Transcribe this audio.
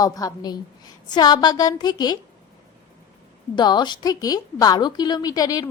অভাব নেই। চা বাগান থেকে 10 থেকে 12 কিলোমিটারের।